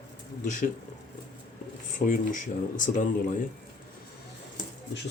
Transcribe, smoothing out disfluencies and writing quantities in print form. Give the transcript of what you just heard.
Dışı soyulmuş yani ısıdan dolayı. Dışı.